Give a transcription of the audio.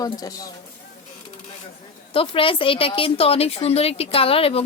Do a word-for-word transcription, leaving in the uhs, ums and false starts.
পঞ্চাশ। তো ফ্রেন্ডস, এটা কিন্তু অনেক সুন্দর একটি কালার এবং।